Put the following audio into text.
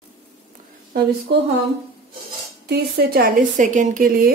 अब इसको हम 30 से 40 सेकेंड के लिए।